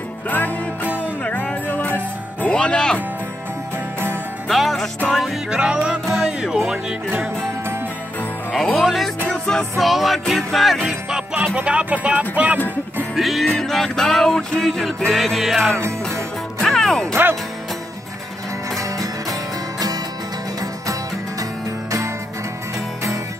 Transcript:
Ударнику нравилась Оля, та, что играла на ионике. А Оле снился соло-гитарист. Па-па-па-па-па-па. И иногда учитель пения. Ау! Ау!